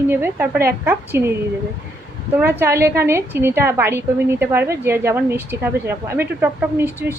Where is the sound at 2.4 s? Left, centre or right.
Centre.